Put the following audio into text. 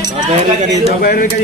Viral ka dito. Viral ka.